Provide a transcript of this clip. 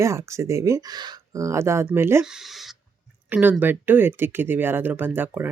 ಹಾಕ್ಸಿದ್ದೀವಿ. ಅದಾದಮೇಲೆ ಇನ್ನೊಂದು ಬೆಡ್ಡು ಎತ್ತಿಕ್ಕಿದ್ದೀವಿ, ಯಾರಾದರೂ ಬಂದಾಗ ಕೊಡೋಣ.